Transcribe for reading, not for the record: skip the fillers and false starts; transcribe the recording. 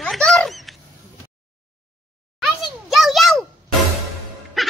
Ador! Ay, sig yaw yaw!